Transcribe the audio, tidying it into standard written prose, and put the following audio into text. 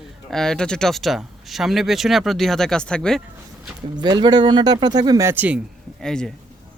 এটা হচ্ছে টপসটা, সামনে পেছনে আপনার দুই হাতের কাজ থাকবে। ভেলভেটের ওড়নাটা আপনার থাকবে ম্যাচিং, এই যে।